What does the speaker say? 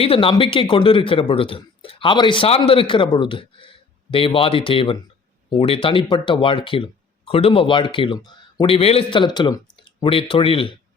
மீது நம்பிக்கை கொண்டிருக்கிற பொழுது, அவரை சார்ந்திருக்கிற பொழுது, தேவாதி தேவன் உங்களுடைய தனிப்பட்ட வாழ்க்கையிலும் குடும்ப வாழ்க்கையிலும் உங்களுடைய வேலைஸ்தலத்திலும் உங்களுடைய தொழில்.